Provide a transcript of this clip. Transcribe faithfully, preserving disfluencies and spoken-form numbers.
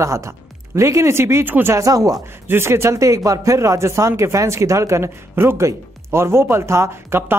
रहा था। लेकिन इसी बीच कुछ ऐसा हुआ जिसके चलते एक बार फिर राजस्थान के फैंस की धड़कन रुक गई और वो पल था कप्तान।